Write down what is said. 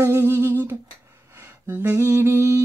Lady.